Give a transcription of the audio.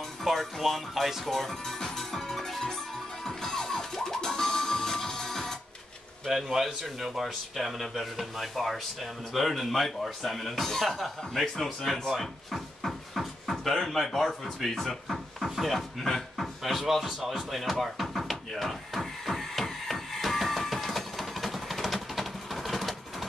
Part 1 high score. Ben, why is your no bar stamina better than my bar stamina? It's better than my bar stamina, so makes no sense. Good point. It's better than my bar foot speed, so. Yeah. Might as well just always play no bar. Yeah.